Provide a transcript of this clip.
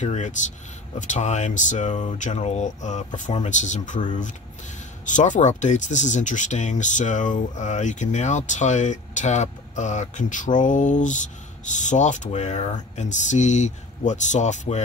Periods of time, so general performance is improved. Software updates, this is interesting. So you can now tap controls software and see what software.